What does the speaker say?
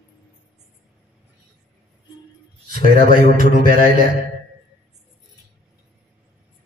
सोयराबाई उठून उभ्या राहिल्या.